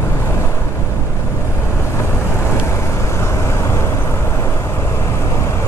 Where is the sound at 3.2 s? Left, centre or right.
Left.